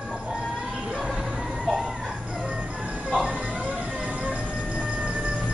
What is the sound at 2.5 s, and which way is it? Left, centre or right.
Music, right.